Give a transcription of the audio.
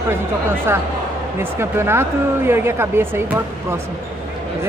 Pra gente alcançar nesse campeonato e erguer a cabeça aí, bora pro próximo.